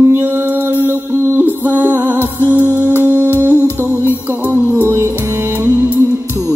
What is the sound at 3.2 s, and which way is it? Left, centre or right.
Humming, right.